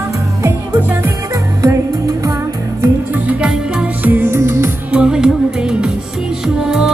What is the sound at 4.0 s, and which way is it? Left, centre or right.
Music, right.